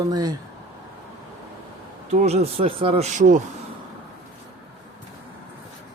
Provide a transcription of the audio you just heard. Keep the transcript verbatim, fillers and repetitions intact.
Тоже все хорошо.